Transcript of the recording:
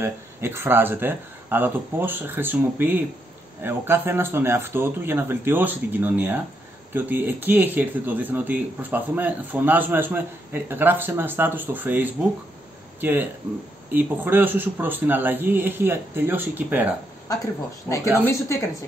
Εκφράζεται, αλλά το πώς χρησιμοποιεί ο κάθε ένας τον εαυτό του για να βελτιώσει την κοινωνία και ότι εκεί έχει έρθει το δίθεν, ότι προσπαθούμε, φωνάζουμε, ας πούμε, γράφεις ένα στάτους στο Facebook και η υποχρέωσή σου προς την αλλαγή έχει τελειώσει εκεί πέρα. Ακριβώς. Ναι, και νομίζω ότι έκανες.